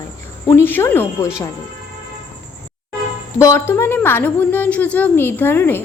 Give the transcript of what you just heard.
1990 সালে। বর্তমানে মানব উন্নয়ন সূচক নির্ধারণে